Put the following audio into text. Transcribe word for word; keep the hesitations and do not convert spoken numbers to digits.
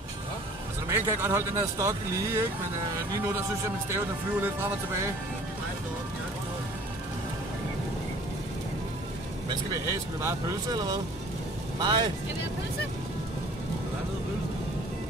Altså normalt kan jeg godt holde den her stok lige, ikke? Men øh, lige nu, der synes jeg, at min stave den flyver lidt frem og tilbage. Hvad skal vi have? Skal vi bare have pølse, eller hvad? Nej. Skal vi have pølse? Der er noget pølse.